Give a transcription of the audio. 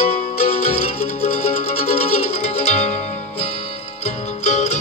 (no speech)